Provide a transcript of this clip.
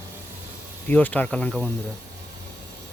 Pure star কালাঙ্কা বন্ধুরা।